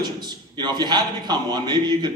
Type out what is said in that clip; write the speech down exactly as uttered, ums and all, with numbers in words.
You know, if you had to become one, maybe you could.